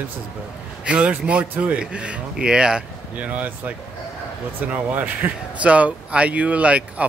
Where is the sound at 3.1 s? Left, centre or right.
Right.